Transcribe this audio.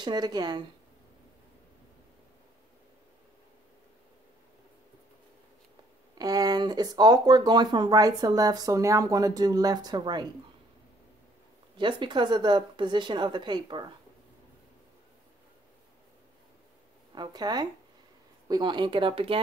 It again. And it's awkward going from right to left, so now I'm going to do left to right, just because of the position of the paper. Okay, we're going to ink it up again.